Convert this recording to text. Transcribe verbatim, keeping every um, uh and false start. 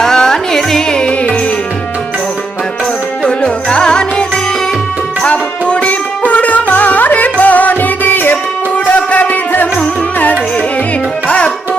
కానిది, గొప్ప పొద్దులు కానిది, అప్పుడిప్పుడు మారిపోనిది, ఎప్పుడొక విధమున్నది. అప్పుడు.